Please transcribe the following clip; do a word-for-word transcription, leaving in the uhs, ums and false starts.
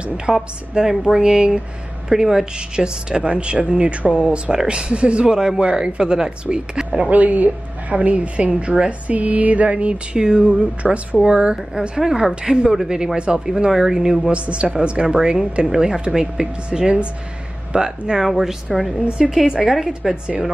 And tops that I'm bringing. Pretty much just a bunch of neutral sweaters is what I'm wearing for the next week. I don't really have anything dressy that I need to dress for. I was having a hard time motivating myself, even though I already knew most of the stuff I was gonna bring. Didn't really have to make big decisions. But now we're just throwing it in the suitcase. I gotta get to bed soon.